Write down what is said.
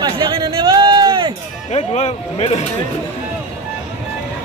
এই।